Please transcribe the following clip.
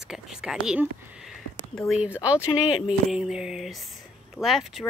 Just got eaten. The leaves alternate, meaning there's left,